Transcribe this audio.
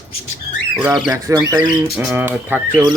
ওরা maximum time থাকছে হলো।